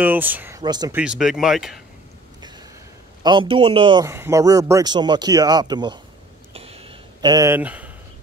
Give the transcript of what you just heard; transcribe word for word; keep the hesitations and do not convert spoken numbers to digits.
Rest in peace, Big Mike. I'm doing uh, my rear brakes on my Kia Optima, and